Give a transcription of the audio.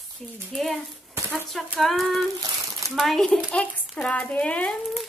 Sige. At saka, may extra din.